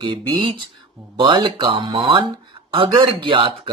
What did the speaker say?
के बीच बल का मान अगर ज्ञात।